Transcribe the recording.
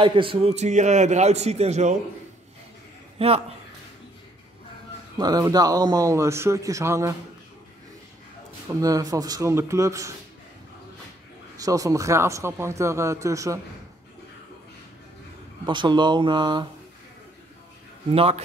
Kijk eens hoe het hier eruit ziet en zo. Ja. Nou, dan hebben we daar allemaal shirtjes hangen. Van verschillende clubs. Zelfs van de Graafschap hangt er tussen. Barcelona. NAC.